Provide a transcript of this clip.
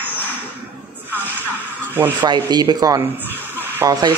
วนไฟตีไปก่อน ปอไส้